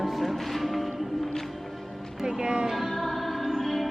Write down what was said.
되게.